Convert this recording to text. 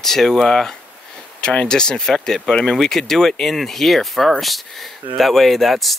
To try and disinfect it. But I mean, we could do it in here first. Yeah. That way that's